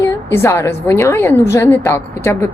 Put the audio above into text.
І зараз воняє, ну вже не так. Хоча б.